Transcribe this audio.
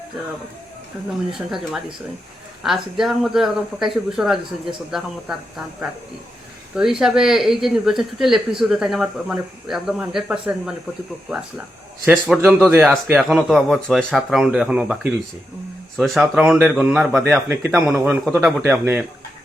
নমিনেশনটা জমা দিছেন। আর সিদ্দিক আহমদ একদম প্রকাশ্যে ঘোষণা দিছেন যে সাদ্দাক আহমদ তার প্রার্থী। তো এই হিসাবে এই যে নির্বাচন টোটাল এপিসোডে তাই আমার মানে একদম 100% মানে প্রতিপক্ষ আসলাম। শেষ পর্যন্ত যে আজকে এখনো তো আবার 6-7 রাউন্ড এখনো বাকি রয়েছে, 6-7 রাউন্ডের গণনার বাদে আপনি কিতা মনে করেন, কতটা ভোটে আপনি?